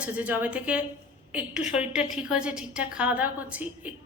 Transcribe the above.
যে যবে থেকে একটু শরীরটা ঠিক হয়েছে, ঠিকঠাক খাওয়া দাওয়া করছি।